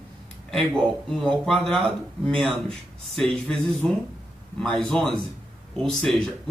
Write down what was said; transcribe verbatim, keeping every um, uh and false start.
É igual a um ao quadrado menos seis vezes um mais onze. Ou seja,